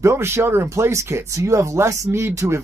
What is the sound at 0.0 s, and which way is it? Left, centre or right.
Speech, right.